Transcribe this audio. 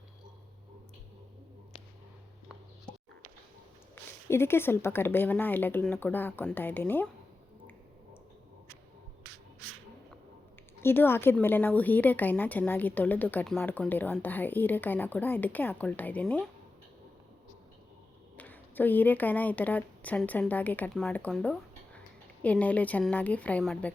ಇದಕ್ಕೆ ಸ್ವಲ್ಪ ಕರಿಬೇವಿನ ಎಲೆಗಳನ್ನು ಕೂಡ ಹಾಕ್ಕೊತಾ ಇದ್ದೀನಿ. ಇದು ಹಾಕಿದ ಮೇಲೆ ನಾವು ಹೀರೆಕಾಯಿನ ಚೆನ್ನಾಗಿ ತೊಳೆದು ಕಟ್ ಮಾಡ್ಕೊಂಡಿರುವಂತಹ ಹೀರೆಕಾಯಿನ ಕೂಡ ಇದಕ್ಕೆ ಹಾಕ್ಕೊಳ್ತಾ ಇದ್ದೀನಿ. ಸೊ ಹೀರೆಕಾಯಿನ ಈ ಥರ ಸಣ್ಣ ಸಣ್ಣದಾಗಿ ಕಟ್ ಮಾಡಿಕೊಂಡು ಎಣ್ಣೆಯಲ್ಲಿ ಚೆನ್ನಾಗಿ ಫ್ರೈ ಮಾಡಬೇಕು.